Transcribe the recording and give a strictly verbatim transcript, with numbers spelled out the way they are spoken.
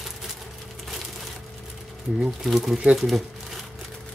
Вилки, выключатели.